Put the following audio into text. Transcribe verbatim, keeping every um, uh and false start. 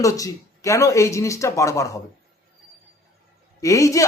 হচ্ছি, কেন এই জিনিসটা বারবার হবে? এই যে।